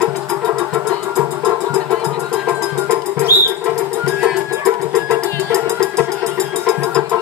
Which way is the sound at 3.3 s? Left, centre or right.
Left.